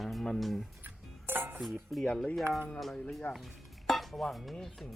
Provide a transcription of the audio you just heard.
มัน สีเปลี่ยนหรือยังอะไรหรือยัง ระหว่างนี้สิ่ง